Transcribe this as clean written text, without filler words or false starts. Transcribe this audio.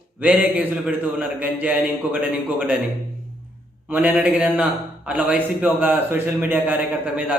వేరే కేసులు పెడుతూ ఉన్నారు, గంజాయి అని, ఇంకొకటని ఇంకొకటని. మొన్న అడిగినన్న అట్లా వైసీపీ ఒక సోషల్ మీడియా కార్యకర్త మీద.